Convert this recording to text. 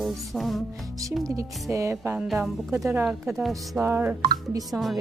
Olsun. Şimdilik ise benden bu kadar arkadaşlar. Bir sonraki